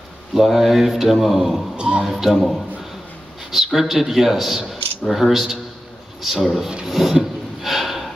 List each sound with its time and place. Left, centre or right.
0.3 s speech: centre
1.8 s speech: right
2.0 s speech: centre
3.5 s speech: centre
6.9 s a sound: centre